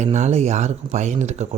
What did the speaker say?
என்னால் யாருக்கும் பயன் இருக்கக்கூடாது.